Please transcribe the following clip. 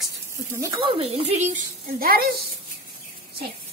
Which Nicole will introduce, and that is, say.